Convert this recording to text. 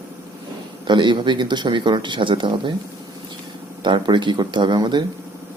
তাহলে এইভাবেই কিন্তু সমীকরণটি সাজাতে হবে। তারপরে কি করতে হবে আমাদের?